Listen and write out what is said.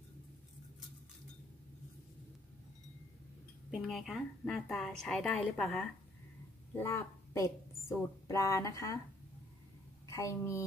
เป็นไงคะ หน้าตาใช้ได้หรือเปล่าคะ ลาบเป็ดสูตรปลานะคะ ใครมี